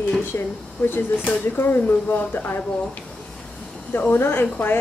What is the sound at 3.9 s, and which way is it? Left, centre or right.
Speech, left.